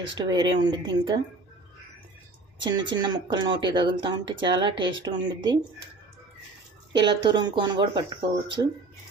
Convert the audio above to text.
Taste వేరే ఉండిద్ది. ఇంకా చిన్న చిన్న ముక్కలు నోటి తగులుతూ ఉంటే చాలా టేస్ట్ ఉండిద్ది. ఇలా తురుముకొని కూడా పట్టుకోవచ్చు.